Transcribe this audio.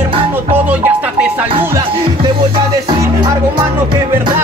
Hermano, todo y hasta te saludan. Te voy a decir algo, mano, que es verdad.